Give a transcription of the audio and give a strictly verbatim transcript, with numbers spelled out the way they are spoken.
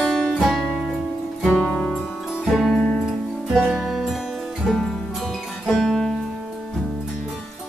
(no speech)